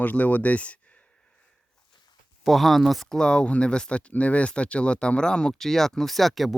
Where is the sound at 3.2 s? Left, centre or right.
Centre.